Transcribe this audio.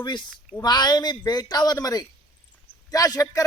24 उभा आहे मी बेटावदमध्ये. त्या शेतकऱ्या.